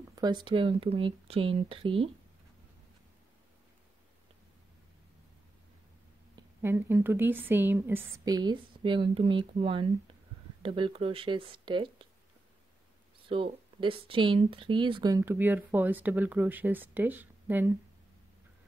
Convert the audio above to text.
First we are going to make chain 3, and into the same space we are going to make one double crochet stitch. So this chain 3 is going to be your first double crochet stitch. Then